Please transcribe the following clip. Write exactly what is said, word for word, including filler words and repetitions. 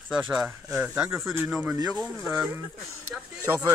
Sascha, äh, danke für die Nominierung. Ähm, ich hoffe,